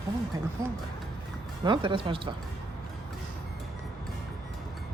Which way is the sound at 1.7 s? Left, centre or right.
Centre.